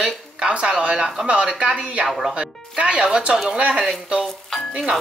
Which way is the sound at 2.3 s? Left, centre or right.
Right.